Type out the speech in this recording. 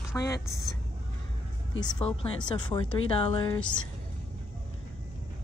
Plants. These faux plants are for $3.